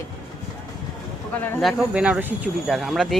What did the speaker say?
দেখো বেনারসি চুড়িদার আমরা।